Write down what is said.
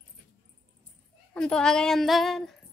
हम तो आ गए अंदर।